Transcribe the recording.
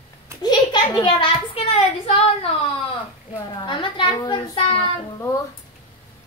Ih, kan 300 kan ada di sono. 200 Mama transfer ntar. 50.